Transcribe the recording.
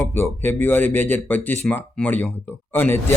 હપ્તો ફેબ્રુઆરી 2025માં મળ્યો હતો અને.